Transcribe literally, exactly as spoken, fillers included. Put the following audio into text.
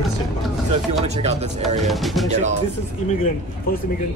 So if you want to check out this area, you can get off. This is immigrant, first immigrant.